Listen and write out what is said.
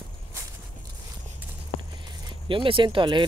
Yo me siento alegre.